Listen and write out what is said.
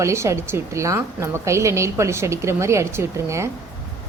Polish அடித்து விட்டுடலாம். நம்ம கையில் நெயில் பாலிஷ் அடிக்கிற மாதிரி அடித்து விட்டுருங்க.